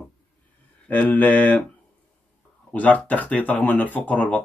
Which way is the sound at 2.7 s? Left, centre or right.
Left.